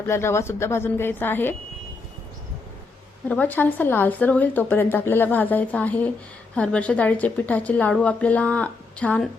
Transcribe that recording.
आपल्याला रवासुद्धा भाजून घ्यायचा आहे. रवा छान असा लालसर होईल तोपर्यंत आपल्याला भाजायचा आहे. हरभऱ्याच्या डाळीचे पिठाचे लाडू आपल्याला छान.